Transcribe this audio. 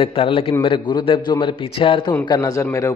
देखता रहा, लेकिन मेरे गुरुदेव जो मेरे पीछे आ रहे थे उनका नज़र मेरे।